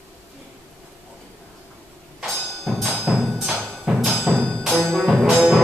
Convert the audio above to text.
(no speech)